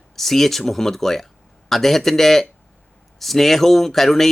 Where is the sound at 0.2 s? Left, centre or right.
Centre.